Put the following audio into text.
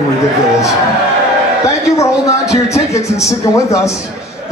Ridiculous. Thank you for holding on to your tickets and sticking with us.